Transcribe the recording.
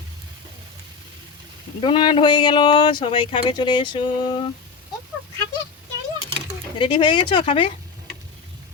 Donut হয়ে গেল, সবাই খাবে, চলে এসো। রেডি হয়ে গেছো, খাবে?